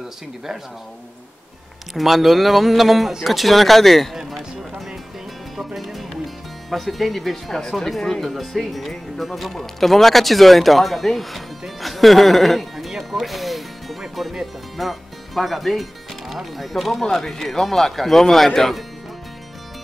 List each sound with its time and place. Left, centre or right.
2.0 s a man's voice: centre
5.8 s music: centre
7.7 s a man's voice: centre